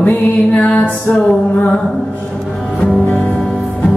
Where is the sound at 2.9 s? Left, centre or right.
Left.